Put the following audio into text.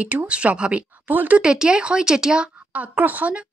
এইটো স্বাভাৱিক। ভুলটো তেতিয়াই হয় যেতিয়া আকৰ্ষণ।